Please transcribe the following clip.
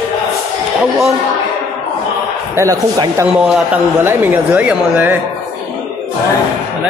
Ông. Đây là khung cảnh tầng 1, là tầng vừa nãy mình ở dưới kìa mọi người.